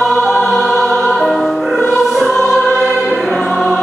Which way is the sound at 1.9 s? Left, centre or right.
Centre.